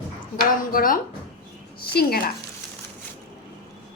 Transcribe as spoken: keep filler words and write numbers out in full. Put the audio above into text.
গরম গরম সিঙ্গারা।